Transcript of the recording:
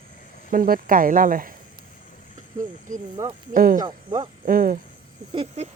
มันเบิดไก่แล้วเลย มีกินบ่มีจอกบ่ เออ